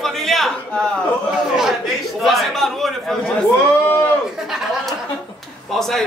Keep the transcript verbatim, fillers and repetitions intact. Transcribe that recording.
Família! Vou fazer barulho, família. Uou! Pausa aí.